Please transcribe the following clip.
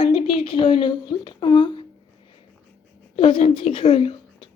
De 1 kiloyla olur ama zaten tek öyle oldu.